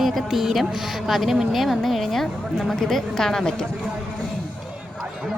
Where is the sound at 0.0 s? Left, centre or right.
Centre.